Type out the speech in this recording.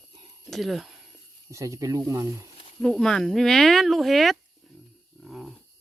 ที่เลย ใส่จะเป็นลูกมัน ลูกมันมีแม่นลูกเฮ็ด อ๋อ